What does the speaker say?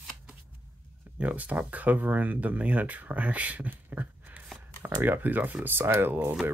Yo, stop covering the main attraction here. All right, we got to put these off to the side a little bit.